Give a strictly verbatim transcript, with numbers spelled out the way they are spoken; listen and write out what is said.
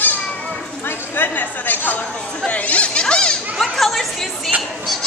My goodness, are they colorful today? You see them? What colors do you see?